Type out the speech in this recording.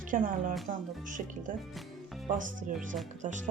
Kenarlardan da bu şekilde bastırıyoruz arkadaşlar.